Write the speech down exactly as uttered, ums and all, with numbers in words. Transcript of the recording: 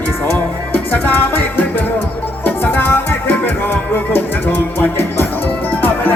มีสองสักดาไม่เคยเป็นรองสักดาไม่เคยเป็นรองลูกทุ่งสักทองกว่าใหญ่บ้านเราเอาไป